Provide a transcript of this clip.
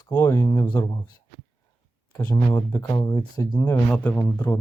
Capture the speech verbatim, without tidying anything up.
Скло і не взорвався. Каже, ми от Б К відсоединили, нате вам дрон.